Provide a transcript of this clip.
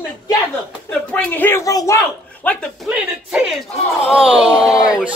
Together to bring Hero out like the Planeteers. Oh.